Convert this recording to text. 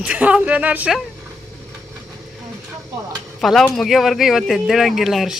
ಅಲ್ವೇನ ಹರ್ಷ? ಪಲಾವ್ ಮುಗಿಯೋವರೆಗೂ ಇವತ್ತು ಎದ್ದೇಳಂಗಿಲ್ಲ ಹರ್ಷ.